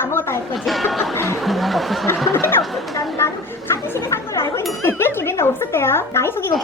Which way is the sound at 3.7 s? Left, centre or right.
Left.